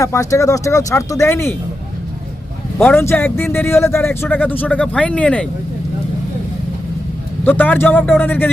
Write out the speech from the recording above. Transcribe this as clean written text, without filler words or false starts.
5 টাকা 10 টাকাও ছাড় তো দেয়নি, বরঞ্চ একদিন দেরি হলে তার 100 টাকা 200 টাকা ফাইন নিয়ে নেয়। তো তার জবাবটা ওনাদেরকে।